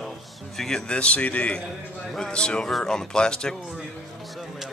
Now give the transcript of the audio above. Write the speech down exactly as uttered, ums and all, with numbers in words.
If you get this C D with the silver on the plastic,